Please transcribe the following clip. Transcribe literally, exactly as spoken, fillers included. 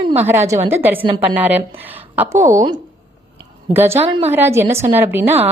மகாராஜை வந்து தரிசனம் பண்ணாரு. அப்போ கஜானன் மகாராஜ் என்ன சொன்னார் அப்படின்னா.